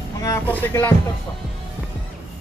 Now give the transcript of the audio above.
Mga 40 kilometers to.